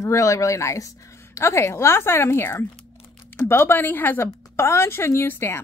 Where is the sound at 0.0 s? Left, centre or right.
Left.